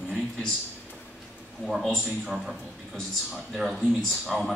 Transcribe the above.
Communities who are also interoperable, because it's hard, there are limits how much.